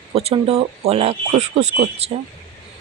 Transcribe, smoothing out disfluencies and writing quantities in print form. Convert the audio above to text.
প্রচণ্ড গলা খুসখুস করছে।